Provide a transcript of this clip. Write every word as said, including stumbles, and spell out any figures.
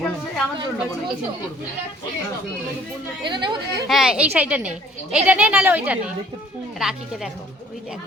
হ্যাঁ, এই সাইডটা নে, এইটা নে, নাহলে ওইটা নে। রাখিকে দেখো, ওই দেখো।